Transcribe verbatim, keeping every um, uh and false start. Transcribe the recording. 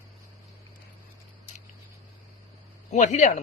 งวดที่แล้ว